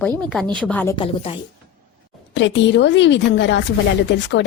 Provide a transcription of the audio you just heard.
మీకు అన్ని శుభాలే కలుగుతాయి. ప్రతిరోజు ఈ విధంగా రాశి ఫలాలు తెలుసుకోవడం.